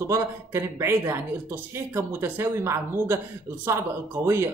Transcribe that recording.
الاختبارة كانت بعيدة، يعني التصحيح كان متساوي مع الموجة الصاعدة القوية.